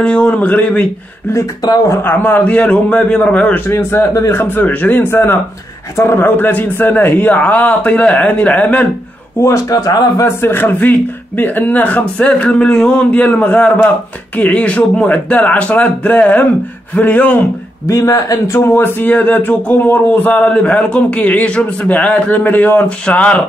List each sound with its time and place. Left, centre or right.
0.0 s speech: centre
1.3 s speech: left
2.0 s a man's voice: left
3.5 s a man's voice: left
9.4 s speech: left
10.2 s a man's voice: left
17.8 s speech: left
18.8 s a man's voice: left